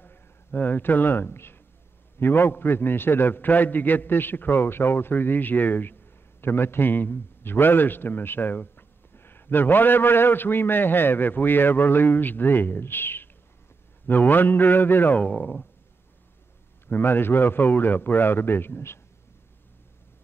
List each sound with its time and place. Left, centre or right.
0.0 s a man's voice: left
15.1 s speech: left
16.8 s a man's voice: left